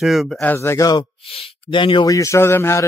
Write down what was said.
Tube as they go. Daniel, will you show them how to